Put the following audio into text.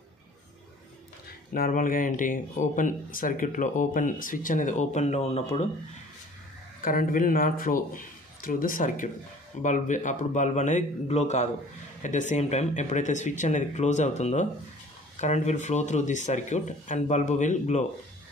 నార్మల్గా ఏంటి, ఓపెన్ సర్క్యూట్లో ఓపెన్ స్విచ్ అనేది ఓపెన్లో ఉన్నప్పుడు current will not flow through the circuit, bulb అప్పుడు బల్బ్ అనేది గ్లో కాదు. At the same time ఎప్పుడైతే స్విచ్ అనేది క్లోజ్ అవుతుందో current will flow through this circuit and bulb will glow.